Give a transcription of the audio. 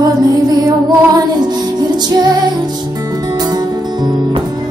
Maybe I wanted you to change.